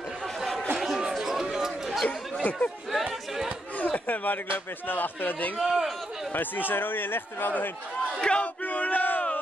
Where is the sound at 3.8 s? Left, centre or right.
Left.